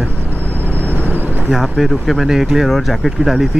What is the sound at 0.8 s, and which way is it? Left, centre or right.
Vehicle, left.